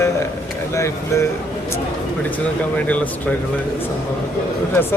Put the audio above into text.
ലൈഫിൽ പിടിച്ചു നിൽക്കാൻ വേണ്ടിയുള്ള സ്ട്രഗിള്, സംഭവം ഒരു രസം.